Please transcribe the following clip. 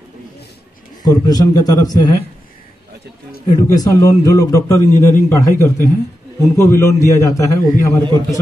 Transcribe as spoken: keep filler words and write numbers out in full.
Corporation के तरफ से है। एजुकेशन लोन, जो लोग डॉक्टर इंजीनियरिंग पढ़ाई करते हैं उनको भी लोन दिया जाता है, वो भी हमारे कॉरपोरेशन।